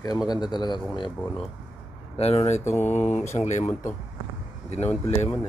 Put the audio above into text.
Kaya maganda talaga kung may abono. Lalo na itong isang lemon to. Hindi naman to lemon eh.